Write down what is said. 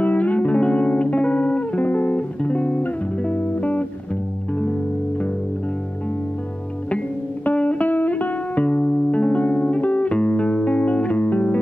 (no speech)